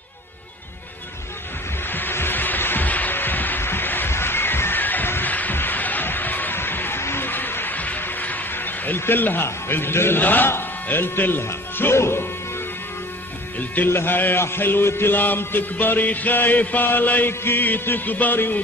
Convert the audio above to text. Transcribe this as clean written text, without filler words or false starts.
قلت لها قلت لها قلت لها شو؟ قلت لها يا حلوة العم تكبري، خايف عليكي تكبري.